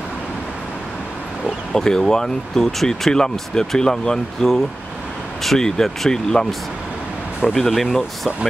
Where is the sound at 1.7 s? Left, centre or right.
Centre.